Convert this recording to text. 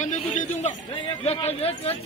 को दे दूंगा। एक एक।